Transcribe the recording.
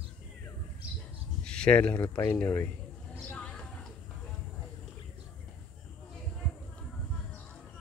Shell Refinery.